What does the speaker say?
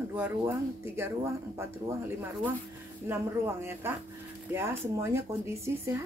2 ruang, 3 ruang, 4 ruang, 5 ruang, 6 ruang ya Kak. Ya, semuanya kondisi sehat.